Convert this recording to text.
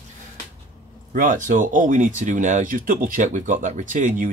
Right, so all we need to do now is just double check we've got that retain